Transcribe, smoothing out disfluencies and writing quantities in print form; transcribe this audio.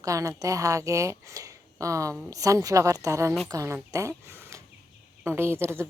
ಕಾಣುತ್ತೆ, ಹಾಗೆ ಸನ್ಫ್ಲವರ್ ಥರನೂ ಕಾಣುತ್ತೆ ನೋಡಿ. ಇದರದ್ದು.